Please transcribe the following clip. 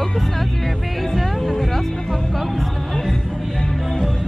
Kokosnoten weer bezig. Het raspen van kokosnoot.